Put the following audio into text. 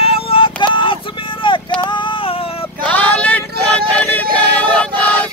ಕಾಶ್ಮೀರಕ್ಕ. ಕಾಲಿಟ್ಟ ಕಡಿತೇವ.